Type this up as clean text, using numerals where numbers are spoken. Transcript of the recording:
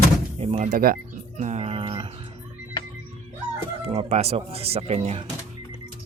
May mga daga na pumapasok sa sasakyan niya.